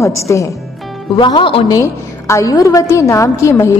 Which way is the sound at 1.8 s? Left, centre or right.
Left.